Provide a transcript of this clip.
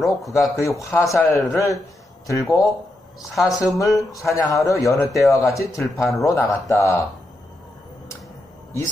그가 그의 화살을 들고 사슴을 사냥하러 여느 때와 같이 들판으로 나갔다. 이.